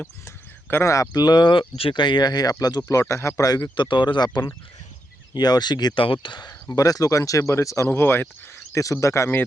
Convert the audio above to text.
कारण आपलं जे काही आहे, आपला जो प्लॉट आहे हा प्रायोगिक तत्वावरच आपण यावर्षी घेत आहोत. बऱ्याच लोकांचे बरेच अनुभव आहेत, ते सुद्धा कामी.